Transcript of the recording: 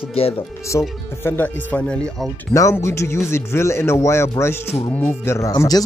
together. So the fender is finally out. Now I'm going to use a drill and a wire brush to remove the rust. I'm just